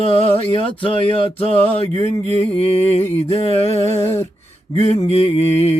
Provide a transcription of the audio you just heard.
Yata yata gün gider, gün gider.